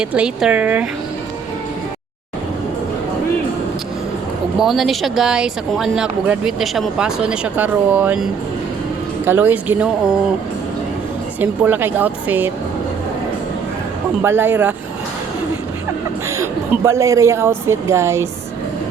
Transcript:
It later. Ug mao na ni siya, guys, akong anak, mo graduate na siya, mopaso na siya karon. Kaluoy Ginoo. Simple lang kay outfit. Pambalay ra. Pambalay ra yung outfit, guys.